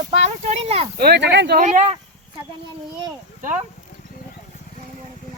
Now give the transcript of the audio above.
પાલું છોડી લા. ઓય ચગન જો લ્યા. સગનિયાની એ. ચમ? પાણી બોણી પીને.